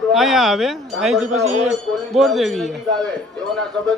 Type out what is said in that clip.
અહીંયા આવે, અહીંથી પછી બોરદેવી.